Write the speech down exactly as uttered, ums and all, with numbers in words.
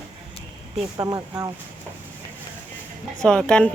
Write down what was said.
ปิ้งปลาหมึกเฮา ซอยกัน.